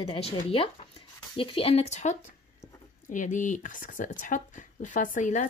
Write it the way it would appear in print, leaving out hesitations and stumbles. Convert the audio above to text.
عشرية، يكفي انك تحط، يعني خصك تحط الفاصلة.